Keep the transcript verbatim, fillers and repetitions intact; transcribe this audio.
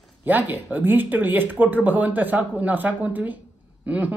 ಯಾಕೆ ಅಭೀಷ್ಟಗಳು ಎಷ್ಟು ಕೊಟ್ಟರು ಭಗವಂತ ಸಾಕು, ನಾವು ಸಾಕು ಅಂತೀವಿ? ಹ್ಞೂ.